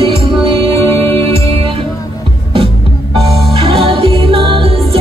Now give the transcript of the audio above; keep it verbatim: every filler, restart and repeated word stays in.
Happy Mother's.